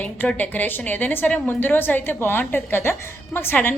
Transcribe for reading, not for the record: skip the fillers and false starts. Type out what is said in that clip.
ఇంట్లో డెకరేషన్ ఏదైనా సరే ముందు రోజు అయితే బాగుంటుంది కదా. మాకు సడన్.